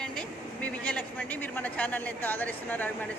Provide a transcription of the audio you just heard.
అండి, మీ విజయలక్ష్మి అండి. మీరు మన ఛానల్ని ఎంతో ఆదరిస్తున్నారు, అభిమానిస్తున్నారు.